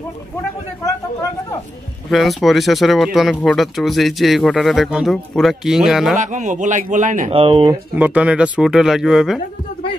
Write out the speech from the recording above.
Friends, ପରିଶେଷରେ ବର୍ତ୍ତମାନ ଘୋଡ଼ା ଚୁଜ୍ ହେଇଛି। ଏଇ ଘୋଡ଼ାରେ ଦେଖନ୍ତୁ, ପୁରା କିଙ୍ଗ ଆନା। ଆଉ ବର୍ତ୍ତମାନ ଏଇଟା ସୁଟ୍ରେ ଲାଗିବ ଏବେ।